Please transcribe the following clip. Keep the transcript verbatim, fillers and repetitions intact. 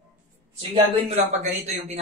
So yung gagawin mo lang pag ganito yung